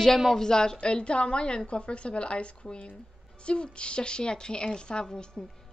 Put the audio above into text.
J'aime mon visage. Littéralement, il y a une coiffure qui s'appelle Ice Queen. Si vous cherchez à créer un savon aussi,